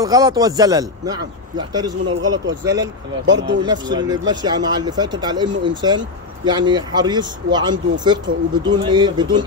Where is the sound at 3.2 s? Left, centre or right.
Right.